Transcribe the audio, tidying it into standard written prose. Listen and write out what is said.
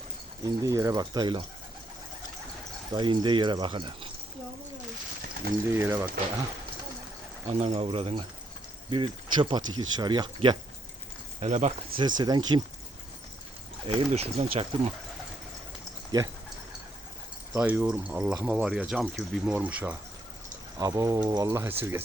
İndiği yere bak dayı lan. Dayı indiği yere bak hele. İndiği yere bak dayı. Ha. Anan avradını. Bir çöp atı dışarıya. Gel. Hele bak ses eden kim? Eğil de şuradan çaktırma. Gel. Dayıyorum. Allah'ıma var ya cam gibi bir mormuş ha. Abo Allah esirgesin.